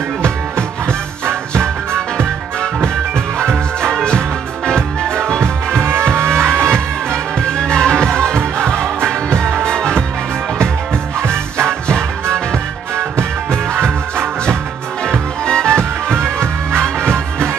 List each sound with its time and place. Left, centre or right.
0.2 s music: centre
5.8 s music: right
6.7 s music: centre
11.2 s music: centre
14.2 s music: centre